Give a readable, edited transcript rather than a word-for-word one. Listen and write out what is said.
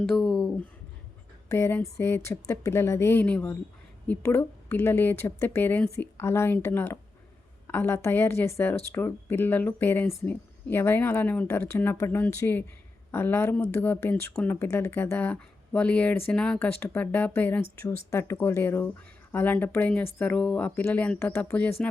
ముందు పేరెంట్స్ ఏది చెప్తే పిల్లలు అదే వినేవాళ్ళు. ఇప్పుడు పిల్లలు ఏది చెప్తే పేరెంట్స్ అలా వింటున్నారు. అలా తయారు చేశారు పిల్లలు పేరెంట్స్ని. ఎవరైనా అలానే ఉంటారు. చిన్నప్పటి నుంచి అల్లారు ముద్దుగా పెంచుకున్న పిల్లలు కదా, వాళ్ళు ఏడిసినా కష్టపడ్డా పేరెంట్స్ చూసి తట్టుకోలేరు. అలాంటప్పుడు ఏం చేస్తారు, ఆ పిల్లలు ఎంత తప్పు చేసినా.